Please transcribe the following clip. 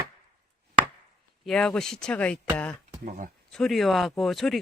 얘하고 시차가 있다. 뭐가? 소리하고 소리.